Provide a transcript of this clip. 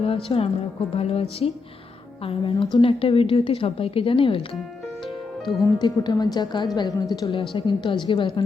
আছো আর আমরা খুব ভালো আছি। আর আমার নতুন একটা ভিডিওতে সবাইকে জানাই welcome. তো ঘুম থেকে উঠে আমার যা কাজ, ব্যালকনিতে চলে আসা, কিন্তু আজকে ব্যালকনি।